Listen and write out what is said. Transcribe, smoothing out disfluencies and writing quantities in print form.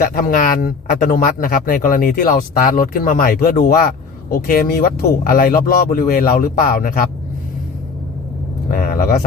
จะทำงานอัตโนมัตินะครับ ในกรณีที่เราสตาร์ทรถขึ้นมาใหม่ เพื่อดูว่าโอเคมีวัตถุอะไรรอบๆบริเวณเราหรือเปล่านะครับ เราก็